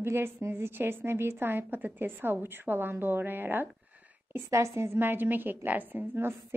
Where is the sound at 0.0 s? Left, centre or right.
Right.